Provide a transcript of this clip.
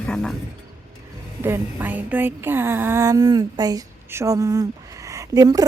ค่ะนะ เดินไปด้วยกันไปชม ริม